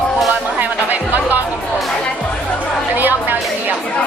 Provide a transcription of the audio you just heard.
บัวลอยเมืองไทยมันจะเป็นก้อนๆกลมๆอันนี้ออกแนวเหลี่ยมๆ